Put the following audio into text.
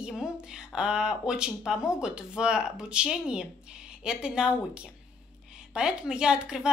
Ему очень помогут в обучении этой науки. Поэтому я открываю.